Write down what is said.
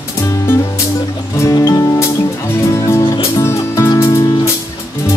(no speech)